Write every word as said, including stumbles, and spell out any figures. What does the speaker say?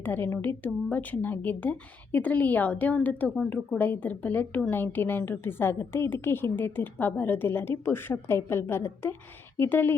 ನೋಡಿ, ತುಂಬ ಚೆನ್ನಾಗಿದೆ. ಇದರಲ್ಲಿ ಯಾವುದೇ ಒಂದು ತೊಗೊಂಡ್ರೂ ಕೂಡ ಇದ್ರ ಬೆಲೆ two ninety nine rupees ಆಗುತ್ತೆ. ಇದಕ್ಕೆ ಹಿಂದೆ ತಿರ್ಪ ಬರೋದಿಲ್ಲ ರೀ, ಪುಷಪ್ ಟೈಪಲ್ಲಿ ಬರುತ್ತೆ. ಇದರಲ್ಲಿ.